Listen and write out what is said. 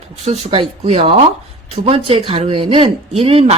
복소수가 있고요. 두 번째 가로에는 1